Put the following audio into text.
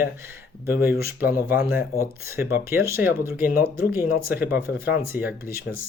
Były już planowane od chyba pierwszej albo drugiej nocy chyba we Francji, jak byliśmy.